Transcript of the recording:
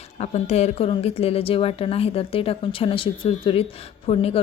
आपण तयार करून घेतलेलं जे वाटण आहे तर ते टाकून छान अशी चुरचुरीत फोडणी करून.